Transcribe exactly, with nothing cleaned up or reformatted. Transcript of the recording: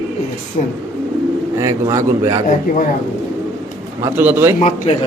দেখছেন? একদম আগুন ভাই, আগুন। একেবারে আগুন। মাত্র কত ভাই? মাত্র এক।